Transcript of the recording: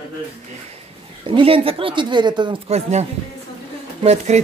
Милен, закройте дверь, а то там сквозняк. Мы открыть.